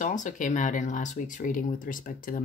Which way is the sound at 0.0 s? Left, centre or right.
Left.